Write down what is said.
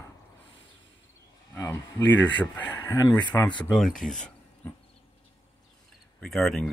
Leadership and responsibilities regarding